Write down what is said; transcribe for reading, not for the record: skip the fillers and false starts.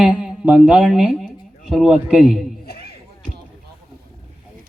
બંધારણની શરૂઆત કરી.